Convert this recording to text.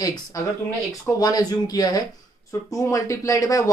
x, अगर तुमने x को 1 एज्यूम किया है, सो 2 मल्टीप्लाइड बाय।